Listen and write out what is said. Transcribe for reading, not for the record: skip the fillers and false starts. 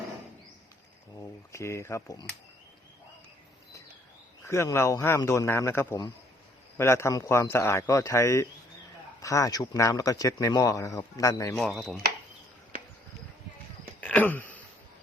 โอเคครับผม เครื่องเราห้ามโดนน้ำนะครับผม เวลาทำความสะอาดก็ใช้ ผ้าชุบน้ำแล้วก็เช็ดในหม้อนะครับ ด้านในหม้อครับผม